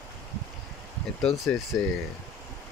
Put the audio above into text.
Entonces,